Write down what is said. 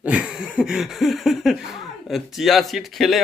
Chia seed খেলে।